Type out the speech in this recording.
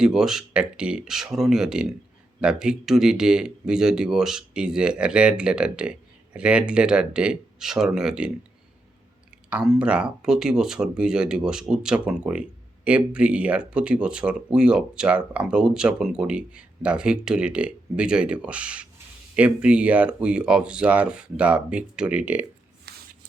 দিবস একটি স্মরণীয় দিন। The Victory Day, Bijoy Dibosh, is a red letter day. Red letter day, স্মরণীয় দিন। আমরা প্রতি বছর বিজয় দিবস উদযাপন করি। এভরি ইয়ার, প্রতি বছর, we observe, আমরা উদযাপন করি, the victory day, Bijoy Dibosh. Every year we observe the Victory Day.